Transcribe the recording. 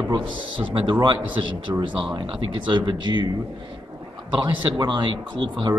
Brooks has made the right decision to resign. I think it's overdue. But I said when I called for her